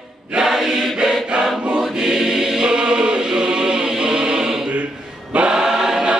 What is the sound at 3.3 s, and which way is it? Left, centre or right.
Chant, right.